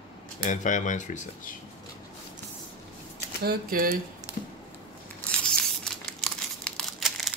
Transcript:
And Firemind's Research. Okay.